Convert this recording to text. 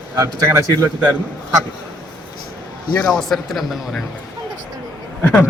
ചങ്ങനാശ്ശേരിയിൽ വെച്ചിട്ടായിരുന്നു. ഹാപ്പി. ഈ ഒരു അവസരത്തിൽ എന്താണ് പറയാനുള്ളത്?